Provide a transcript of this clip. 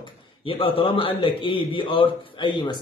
يبقى طالما قال لك AB arc في اي مسألة.